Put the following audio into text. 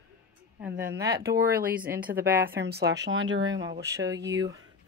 And then that door leads into the bathroom slash laundry room. I will show you.